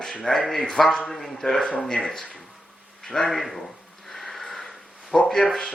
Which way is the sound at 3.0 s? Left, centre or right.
Centre.